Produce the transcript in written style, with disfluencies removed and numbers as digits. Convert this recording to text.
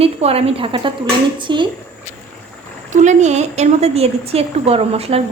Minute পর আমি ঢাকাটা তুলে নিচ্ছি। তুলে নিয়ে এর মধ্যে দিয়ে দিচ্ছি একটু গরম মশলার।